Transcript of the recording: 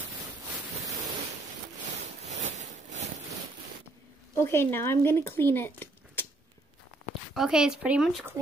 Okay, now I'm gonna clean it. Okay, it's pretty much clean.